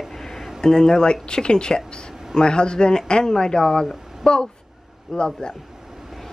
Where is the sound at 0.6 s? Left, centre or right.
Centre.